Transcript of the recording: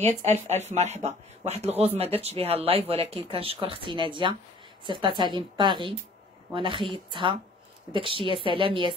100,000 الف مرحبا. واحد ال rose ما درتش بها ال live، ولكن كنشكر أختي ناديه صيفطاتها لي من باغي وأنا خيطتها. داكشي يا سلام يا.